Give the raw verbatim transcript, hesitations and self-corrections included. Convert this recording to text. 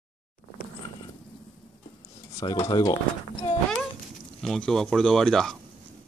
最後最後。もう今日はこれで終わりだ。